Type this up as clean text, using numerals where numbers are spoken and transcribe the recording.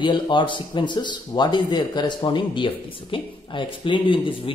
Real odd sequences, what is their corresponding DFTs? Okay, I explained you in this video.